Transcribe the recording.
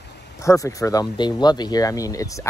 Perfect for them. They love it here. I mean, it's